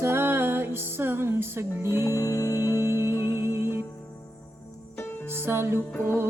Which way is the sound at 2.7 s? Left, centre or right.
Right.